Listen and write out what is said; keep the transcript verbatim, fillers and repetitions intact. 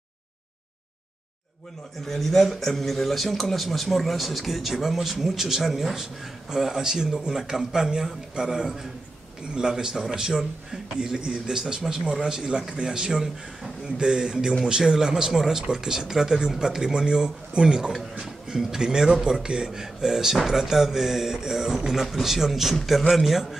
Bueno, en realidad, en mi relación con las mazmorras es que llevamos muchos años uh, haciendo una campaña para la restauración y, y de estas mazmorras y la creación de, de un museo de las mazmorras, porque se trata de un patrimonio único. Primero, porque eh, se trata de eh, una prisión subterránea.